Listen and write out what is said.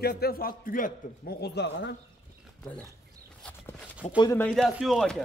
Katta sotib tugatdim. Bu qo'zlar qarang. Mana. Bu qo'yda maydasi yo'q ekan.